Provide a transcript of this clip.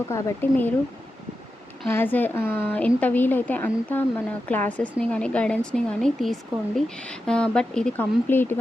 కాబట్టి మీరు యాజ్ ఎంత వీలైతే అంత మన క్లాసెస్ని కానీ గైడెన్స్ని కానీ తీసుకోండి. బట్ ఇది కంప్లీట్గా.